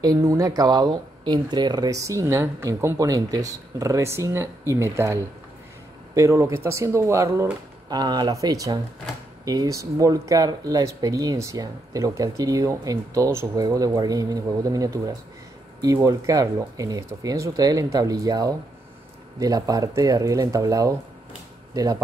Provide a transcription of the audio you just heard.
En un acabado entre resina en componentes, resina y metal. Pero lo que está haciendo Warlord a la fecha es volcar la experiencia de lo que ha adquirido en todos sus juegos de Wargaming, juegos de miniaturas, y volcarlo en esto. Fíjense ustedes el entablillado de la parte de arriba, el entablado de la